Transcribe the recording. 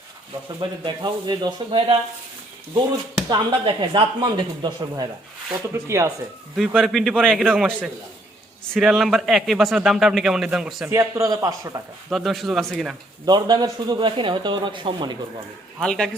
দর্শক ভাইদের দেখাও যে দর্শক ভাইরা গরুর চামড়া দেখায়, জাতমান দেখুক দর্শক ভাইরা কতটুকু কি আছে। দুই পারে পিনটি পরে একই রকম আসছে। সিরিয়াল নাম্বার 1, এই বাচ্চার দামটা আপনি কেমন নির্ধারণ করছেন? 76,500 টাকা। দরদামের সুযোগ আছে কিনা? দরদামের সুযোগ রাখি না, হয়তো ওনাকে সম্মানই করবো আমি। হালকা।